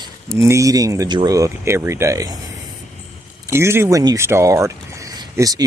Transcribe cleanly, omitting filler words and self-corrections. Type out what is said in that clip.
Needing the drug every day. Usually when you start, it's